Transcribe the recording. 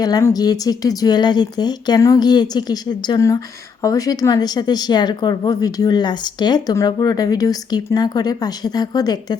গেলাম, গিয়েছি একটু জুয়েলারিতে। কেন গিয়েছি, কিসের জন্য, অবশ্যই তোমাদের সাথে শেয়ার করব ভিডিওর লাস্টে। তোমরা পুরোটা ভিডিও স্কিপ না করে পাশে থাকো, দেখতে।